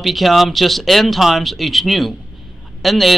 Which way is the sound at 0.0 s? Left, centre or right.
Centre.